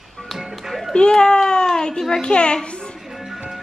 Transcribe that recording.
Yeah, give her a kiss.